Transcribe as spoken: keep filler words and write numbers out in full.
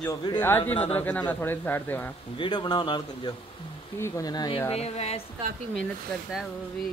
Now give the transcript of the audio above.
ते आज ही मतलब कि ना मैं थोड़े साइड ते होया। वीडियो बनाओ नाल कुंजो। की कुंजना यार। वैसे काफी मेहनत करता है वो भी।